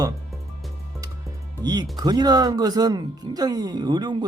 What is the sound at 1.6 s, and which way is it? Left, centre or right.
Speech, centre.